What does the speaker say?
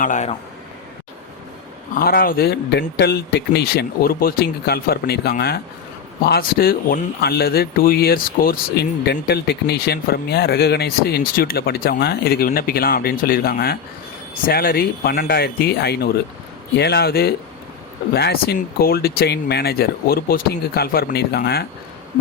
4000. ஆறாவது dental technician, ஒரு போஸ்டிங்க்கு call for பண்ணியிருக்காங்க. பாஸ்டு 1 அல்லது 2 years course in dental technician from a recognised இன்ஸ்டியூட்டில் படித்தவங்க இதுக்கு விண்ணப்பிக்கலாம் அப்படின்னு சொல்லியிருக்காங்க. சேலரி 12,500. ஏழாவது vaccine gold chain manager, ஒரு போஸ்டிங்க்கு கால்ஃபார் பண்ணியிருக்காங்க.